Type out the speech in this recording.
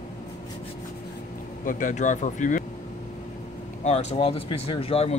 Let that dry for a few minutes. All right, so while this piece here is dry, we'll